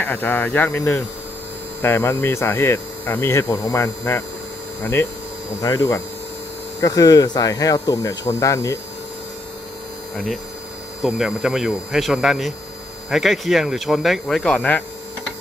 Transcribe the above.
อาจจะยากนิดนึง แต่มันมีสาเหตุมีเหตุผลของมันนะ อันนี้ผมทำให้ดูก่อน ก็คือใส่ให้เอาตุ่มเนี่ยชนด้านนี้ อันนี้ ตุ่มเนี่ยมันจะมาอยู่ให้ชนด้านนี้ ให้ใกล้เคียงหรือชนได้ไว้ก่อนนะ